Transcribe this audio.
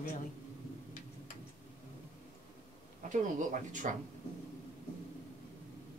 Really? I don't want to look like a tramp.